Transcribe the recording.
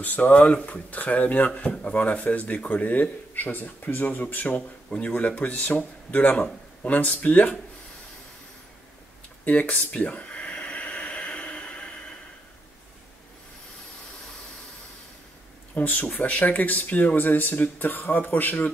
Au sol, vous pouvez très bien avoir la fesse décollée, choisir plusieurs options au niveau de la position de la main. On inspire et expire. On souffle. À chaque expire, vous allez essayer de rapprocher le